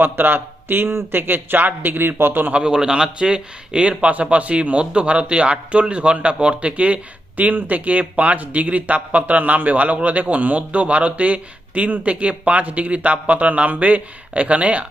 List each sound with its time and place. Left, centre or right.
0.0 s speech: right
2.5 s speech: right